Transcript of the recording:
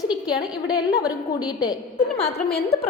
ഇരിക്കുകയാണ് ഇവിടെ എല്ലാവരും കൂടിയിട്ട്. ഇതിന് മാത്രം എന്ത്.